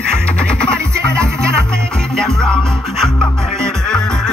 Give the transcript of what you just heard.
Now anybody say that you cannot make it, them wrong.